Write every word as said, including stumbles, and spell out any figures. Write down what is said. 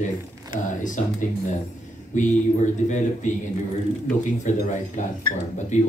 Uh, is something that we were developing and we were looking for the right platform, but we